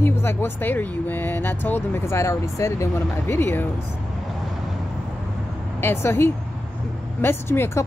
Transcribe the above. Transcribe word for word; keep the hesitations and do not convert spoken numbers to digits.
He was like, what state are you in? I told him because I'd already said it in one of my videos. And so he messaged me a couple.